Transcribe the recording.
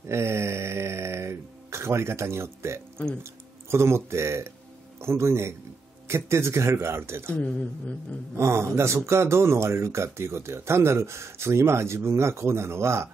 関わり方によって、子供って本当にね、決定づけられるから、ある程度。うん。だからそこからどう逃れるかっていうことよ。単なる、その今自分がこうなのは、